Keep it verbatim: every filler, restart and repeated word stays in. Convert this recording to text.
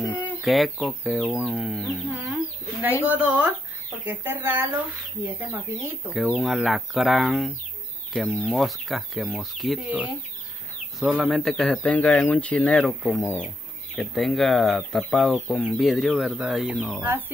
Queco, que un... Uh-huh. Traigo dos, porque este es ralo y este es más finito. Que un alacrán, que moscas, que mosquitos. Sí. Solamente que se tenga en un chinero como que tenga tapado con vidrio, ¿verdad? Ahí no. Así.